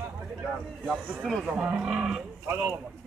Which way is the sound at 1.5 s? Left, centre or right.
Centre.